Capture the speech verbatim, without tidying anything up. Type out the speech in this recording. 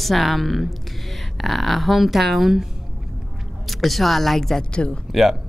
Um, uh, hometown. So I like that too. Yeah.